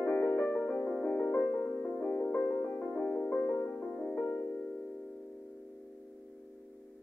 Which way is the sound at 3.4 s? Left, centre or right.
Left.